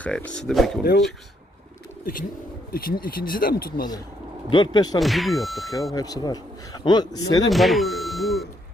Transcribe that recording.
Hayırlısı demek ki olmayacak. İkincisi de mi tutmadı? 4-5 tane video yaptık ya, hepsi var. Ama senin bana Bu.